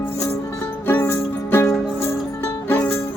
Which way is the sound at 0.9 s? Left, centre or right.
Left.